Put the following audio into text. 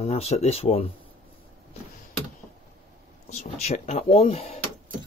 And now set this one. So I'll check that one.